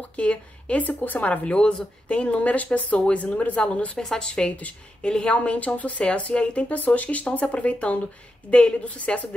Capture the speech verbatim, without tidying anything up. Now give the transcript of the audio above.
Porque esse curso é maravilhoso, tem inúmeras pessoas, inúmeros alunos super satisfeitos. Ele realmente é um sucesso e aí tem pessoas que estão se aproveitando dele, do sucesso dele.